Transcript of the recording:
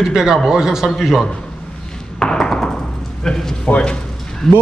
De pegar a bola já sabe que joga. Foi.